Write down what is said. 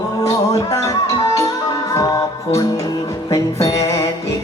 ตัส ขอบคุณแฟนๆอีก